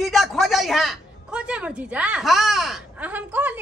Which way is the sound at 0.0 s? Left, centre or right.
Centre.